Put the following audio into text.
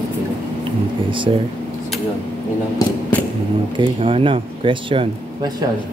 Okay, sir. So yun. Yun ang Okay, ano? Question. Question.